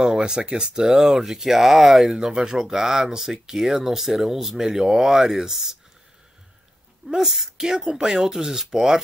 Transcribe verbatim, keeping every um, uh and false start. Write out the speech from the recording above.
Essa questão de que ah, ele não vai jogar, não sei o que, não serão os melhores. Mas quem acompanha outros esportes